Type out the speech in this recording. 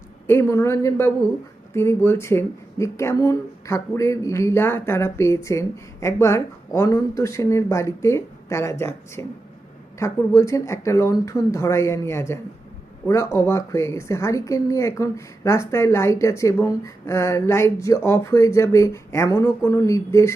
এই মনোরঞ্জনবাবু তিনি বলছেন যে কেমন ঠাকুরের লীলা তারা পেয়েছেন। একবার অনন্ত সেনের বাড়িতে তারা যাচ্ছেন, ঠাকুর বলছেন একটা লণ্ঠন ধরাইয়া নিয়ে যান। ওরা অবাক হয়ে গেছে। হারিকেন নিয়ে এখন রাস্তায় লাইট আছে এবং লাইট যে অফ হয়ে যাবে এমনও কোনো নির্দেশ।